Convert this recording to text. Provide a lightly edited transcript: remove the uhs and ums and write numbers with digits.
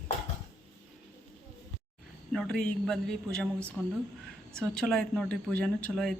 ನೋಡ್ರಿ, ಈಗ ಬಂದ್ವಿ ಪೂಜೆ ಮುಗಿಸ್ಕೊಂಡು. ಸೊ ಚಲೋ ಆಯ್ತು ನೋಡ್ರಿ, ಪೂಜೆನೂ ಚಲೋ ಆಯ್ತು.